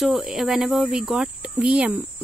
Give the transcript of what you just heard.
So whenever we got Vm,